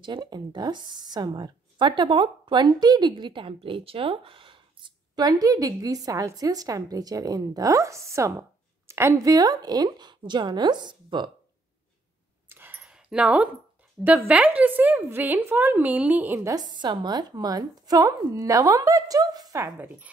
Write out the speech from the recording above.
In the summer. What about 20 degree temperature? 20 degree Celsius temperature in the summer. And where? In Johannesburg. Now, the well received rainfall mainly in the summer month from November to February.